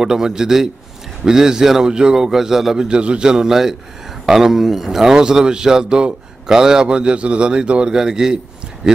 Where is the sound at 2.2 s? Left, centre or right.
Centre; by 7.9 s right.